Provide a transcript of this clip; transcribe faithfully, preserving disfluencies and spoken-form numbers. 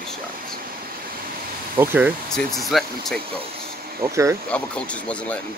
Shots. Okay. Thibs is letting them take those. Okay. The other coaches wasn't letting them.